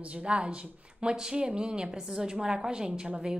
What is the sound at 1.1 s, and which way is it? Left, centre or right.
A woman's voice, centre.